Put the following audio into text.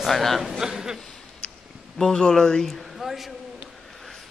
Voilà. Bonjour Laurie. Bonjour.